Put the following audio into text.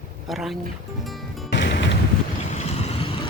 Рання.